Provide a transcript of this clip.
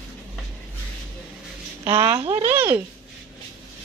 Ya, heureuh.